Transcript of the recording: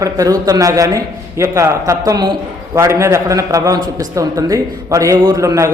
పెరుగుతున్నా కానీ ఈ యొక్క తత్వము వాడి మీద ఎక్కడైనా ప్రభావం చూపిస్తూ ఉంటుంది. వాడు ఏ ఊర్లో ఉన్నా.